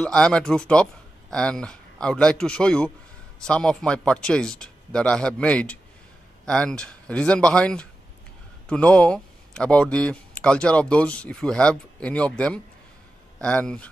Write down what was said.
I am at rooftop and I would like to show you some of my purchased that I have made, and reason behind to know about the culture of those if you have any of them, and